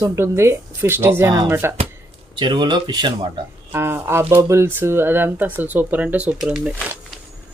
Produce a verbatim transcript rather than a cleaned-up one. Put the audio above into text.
ఉంటుంది, fish design అన్నమాట. చెరువులో ఫిష్ అన్నమాట. ఆ- ఆ బబుల్స్ అదంతా అసలు సూపర్ అంటే సూపర్ ఉంది.